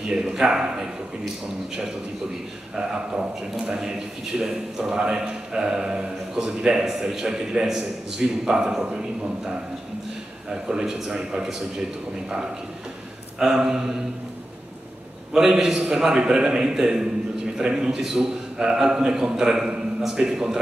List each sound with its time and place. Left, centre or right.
0.1 s a man's voice: centre
2.8 s a man's voice: centre
10.5 s a man's voice: centre
13.4 s a man's voice: centre
15.3 s a man's voice: centre